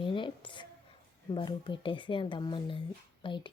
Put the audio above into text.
Minutes బరువు పెట్టేసి ఆ దమ్మన్నది బయటికి.